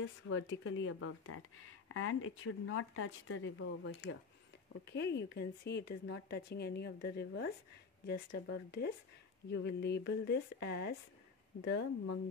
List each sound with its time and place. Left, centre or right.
0.0 s a woman's voice: left